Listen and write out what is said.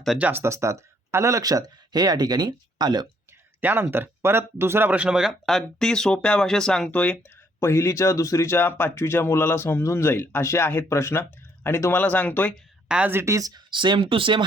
जास्त असतात. आलं लक्षात? हे या ठिकाणी आलं. त्यानंतर परत दुसरा प्रश्न बघा. अगदी सोप्या भाषेत सांगतोय, पहिलीच्या, दुसरीच्या, पाचवीच्या मुलाला समजून जाईल असे आहेत प्रश्न. आणि तुम्हाला सांगतोय, as it is same to same.